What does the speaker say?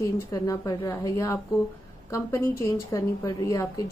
Change करना पड़ रहा है या आपको कंपनी चेंज करनी पड़ रही है, आपके।